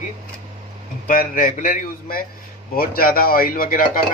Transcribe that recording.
पर regular use में बहुत ज़्यादा ऑयल वगैरह का।